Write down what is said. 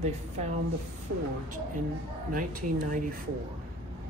They found the fort in 1994.